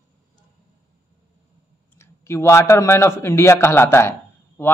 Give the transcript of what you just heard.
कि Waterman of India कहलाता है।